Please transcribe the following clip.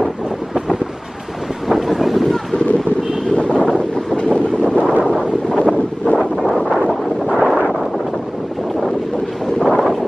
(no speech)